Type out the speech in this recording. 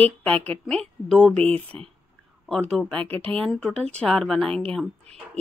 एक पैकेट में 2 बेस हैं और 2 पैकेट हैं, यानी टोटल 4 बनाएंगे हम।